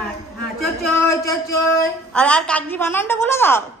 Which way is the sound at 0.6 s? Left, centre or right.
Centre.